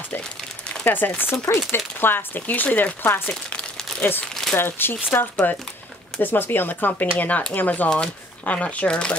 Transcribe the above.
Like I said, it's some pretty thick plastic. Usually their plastic is the cheap stuff, but this must be on the company and not Amazon. I'm not sure, but.